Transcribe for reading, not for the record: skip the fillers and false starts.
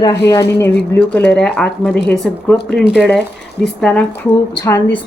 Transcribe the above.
आहे आणि navy blue colour आहे. आतमध्ये हे सगळं प्रिंटेड आहे. दिसताना खूप छान.